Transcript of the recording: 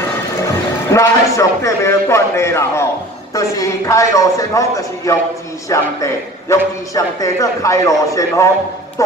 咱上特别的惯例啦吼，就是开路先锋，就是用字上帝，用字上帝做开路先锋。